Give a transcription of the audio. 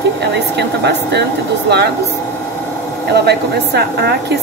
Ela esquenta bastante dos lados. Ela vai começar a aquecer.